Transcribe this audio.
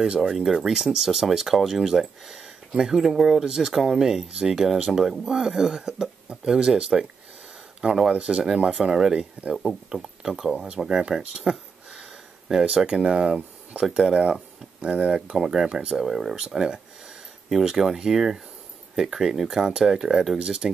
Or you can go to recent. So if somebody's called you and is like, man, who in the world is this calling me? So you go to somebody like, what? Who's this? Like, I don't know why this isn't in my phone already. Oh, don't call. That's my grandparents. Anyway, so I can click that out, and then I can call my grandparents that way or whatever. So anyway, you just go in here, hit create new contact or add to existing.